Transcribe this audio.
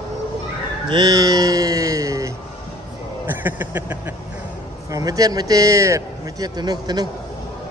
យេមួយទៀតមួយទៀតមួយទៀតទៅនោះទៅនោះ។